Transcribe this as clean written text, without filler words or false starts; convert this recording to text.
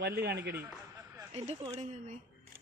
പല്ല് കാണിക്കടി. എന്റെ ഫോണിൽ നിന്ന്.